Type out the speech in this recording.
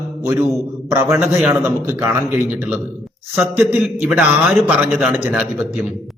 ഒരു പ്രവണതയാണ് നമുക്ക് കാണാൻ കഴിഞ്ഞിട്ടുള്ളത്. സത്യത്തിൽ ഇവിടെ ആര് പറഞ്ഞതാണ് ജനാധിപത്യം?